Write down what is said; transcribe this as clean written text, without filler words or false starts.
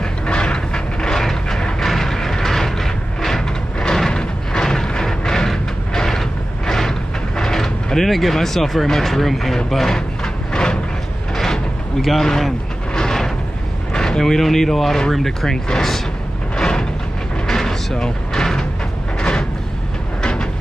I didn't give myself very much room here, but we got her in. And we don't need a lot of room to crank this. So.